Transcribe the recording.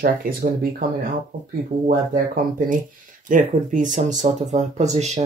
Is going to be coming up for people who have their company. There could be some sort of a position.